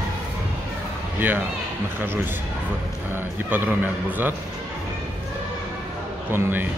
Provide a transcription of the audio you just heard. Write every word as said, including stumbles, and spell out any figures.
Я нахожусь в э, ипподроме Акбузат, конный.